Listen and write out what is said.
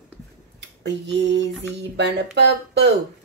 Oyezi bana papo.